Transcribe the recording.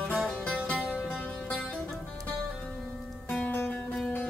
(no speech)